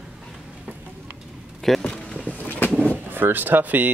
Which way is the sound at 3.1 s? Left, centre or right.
Right.